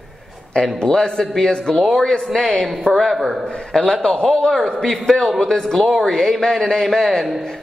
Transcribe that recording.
And blessed be his glorious name forever. And let the whole earth be filled with his glory. Amen and amen.